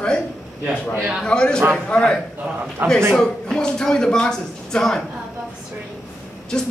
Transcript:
Right? Yes, right. Yeah. Oh, it is right. All right. Okay, so who wants to tell me the boxes? Zahan. Box 3. Just